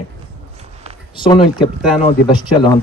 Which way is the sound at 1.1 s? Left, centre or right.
Centre.